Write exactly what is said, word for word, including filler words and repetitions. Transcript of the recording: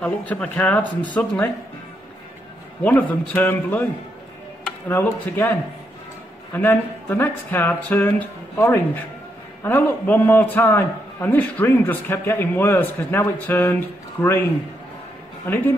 I looked at my cards and suddenly one of them turned blue. And I looked again. And then the next card turned orange. And I looked one more time, and this dream just kept getting worse because now it turned green. And it didn't